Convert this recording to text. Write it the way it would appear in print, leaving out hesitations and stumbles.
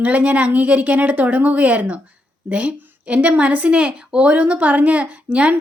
നിങ്ങളെ ഞാൻ അംഗീകരിക്കാനായിട്ട് തുടങ്ങുകയായിരുന്നു. ദേ, എന്റെ മനസ്സിനെ ഓരോന്ന് പറഞ്ഞ് ഞാൻ